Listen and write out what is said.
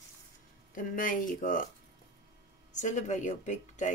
Then May you got celebrate your big day.